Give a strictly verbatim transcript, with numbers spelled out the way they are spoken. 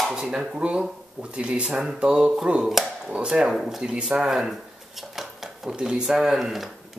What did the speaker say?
Cocinan crudo, utilizan todo crudo, o sea, utilizan, utilizan.